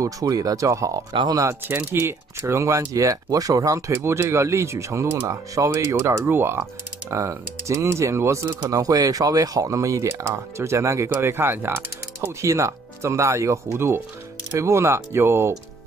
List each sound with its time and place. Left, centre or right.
0.0 s speech: right
1.7 s speech: right
5.9 s speech: right
7.1 s speech: right
8.6 s speech: right